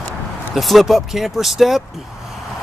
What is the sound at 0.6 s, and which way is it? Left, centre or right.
Speech, centre.